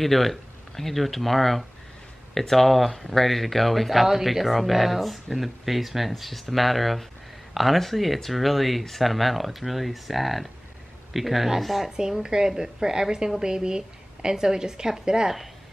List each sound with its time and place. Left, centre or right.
0.0 s speech: centre
12.2 s a woman's voice: right